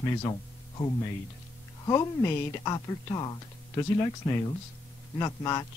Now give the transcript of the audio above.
Maison, homemade. Homemade apple tart. Does he like snails? Not much.